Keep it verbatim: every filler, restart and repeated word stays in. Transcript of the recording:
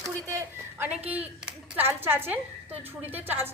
ঝুড়িতে অনেকেই চাল চাচেন, তো ঝুড়িতে চাচ।